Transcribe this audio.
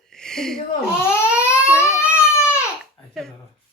এদিকে দাও। আচ্ছা, ধরো।